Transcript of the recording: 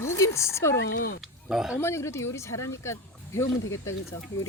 무김치처럼. 아. 어머니 그래도 요리 잘하니까 배우면 되겠다, 그죠? 요리.